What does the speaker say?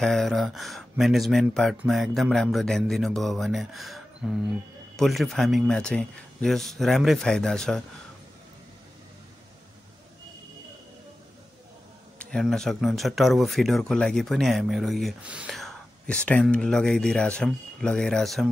र म्यानेजमेन्ट पार्टमा एकदम राम्रो ध्यान दिनुभयो भने पोल्ट्री फार्मिङमा चाहिँ जस राम्रै फाइदा छ। हेर्न सक्नुहुन्छ, टर्बो फिडरको लागि पनि हामीहरू यो स्ट्यान्ड लगाइदिइरहेछौँ।